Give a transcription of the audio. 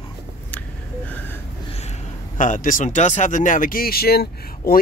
This one does have the navigation, only